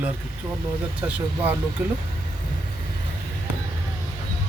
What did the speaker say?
আর কি, 54,452 কিলো।